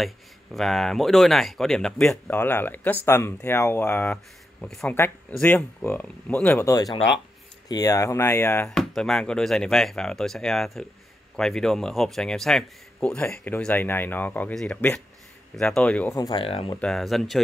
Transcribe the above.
Và mỗi đôi này có điểm đặc biệt đó là lại custom theo một cái phong cách riêng của mỗi người bọn tôi ở trong đó. Thì hôm nay tôi mang cái đôi giày này về và tôi sẽ thử quay video mở hộp cho anh em xem cụ thể cái đôi giày này nó có cái gì đặc biệt. Thực ra tôi thì cũng không phải là một dân chơi.